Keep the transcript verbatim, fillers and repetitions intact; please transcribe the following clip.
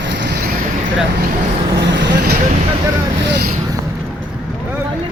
मित्र.